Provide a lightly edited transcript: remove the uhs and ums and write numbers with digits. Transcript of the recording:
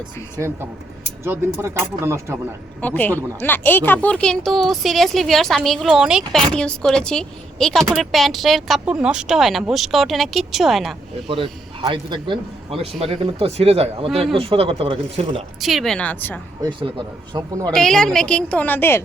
Same কাপড়, যতদিন পরে কাপড়টা নষ্ট হবে না, বুঝ করবো না। না, এই কাপড় কিন্তু সিরিয়াসলি ভিউয়ার্স, আমি এগুলো অনেক প্যান্ট ইউজ করেছি, এই কাপড়ের প্যান্টের কাপড় নষ্ট হয় না, বুসকা ওঠে না, কিচ্ছু হয় না। এরপরে হাইতে দেখবেন অনেক সময় রেডিমেড তো ছিঁড়ে যায়, আমাদের একবার সোজা করতে পারে কিন্তু ছিঁড়বে না। ছিঁড়বে না, আচ্ছা। ওই স্টাইলে করা সম্পূর্ণ টেইলার মেকিং তো ওনাদের।